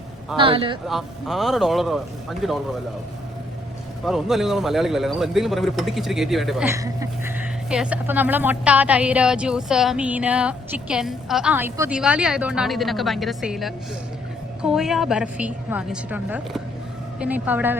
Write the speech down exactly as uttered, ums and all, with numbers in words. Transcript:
നാല്. ആ- ആറ് ഡോളറോ അഞ്ച് ഡോളറോ വല്ല ആവും. വേറെ ഒന്നും അല്ലെങ്കിൽ നമ്മൾ മലയാളികളല്ലേ, നമ്മൾ എന്തെങ്കിലും പറയുമ്പോൾ ഒരു പൊടിക്ക് ഇച്ചിരി കയറ്റി വേണ്ടി പറയാം. യെസ്, അപ്പൊ നമ്മൾ മുട്ട, തൈര്, ജ്യൂസ്, മീന്, ചിക്കൻ. ആ, ഇപ്പോൾ ദിവാലി ആയതുകൊണ്ടാണ് ഇതിനൊക്കെ ഭയങ്കര സെയില്. കോയ ബർഫി വാങ്ങിച്ചിട്ടുണ്ട്. പിന്നെ ഇപ്പൊ അവിടെ.